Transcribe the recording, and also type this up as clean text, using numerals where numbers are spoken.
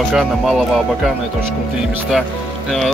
Абакана, Малого Абакана, это очень крутые места.